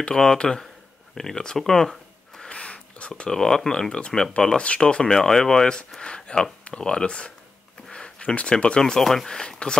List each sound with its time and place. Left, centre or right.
0.0 s speech: centre
1.1 s a sound: centre
2.5 s speech: left